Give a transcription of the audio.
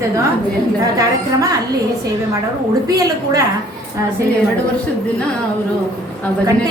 ಕಾರ್ಯಕ್ರಮ ಅಲ್ಲಿ ಸೇವೆ ಮಾಡೋರು. ಉಡುಪಿಯಲ್ಲೂ ಕೂಡ ಸೇವೆ 2 ವರ್ಷದ ದಿನ ಅವರು ಭಜನೆ.